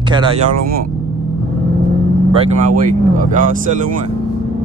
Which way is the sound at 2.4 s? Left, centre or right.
Right.